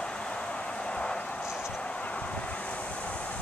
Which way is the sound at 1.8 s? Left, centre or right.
Left.